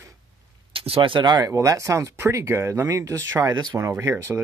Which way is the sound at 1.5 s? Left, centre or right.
Right.